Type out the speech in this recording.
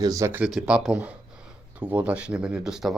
Jest zakryty papą. Tu woda się nie będzie dostawała.